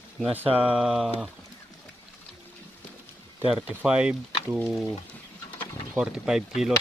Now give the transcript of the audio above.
Nasa 35 to 45 kilos.